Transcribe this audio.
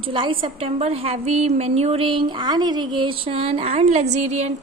July, September, heavy manuring and irrigation and luxuriant.